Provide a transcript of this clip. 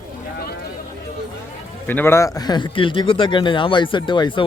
പിന്നെ ഇവിടെ കിൽക്കി കുത്തൊക്കെ ഉണ്ട്. ഞാൻ പൈസ ഇട്ട് പൈസ.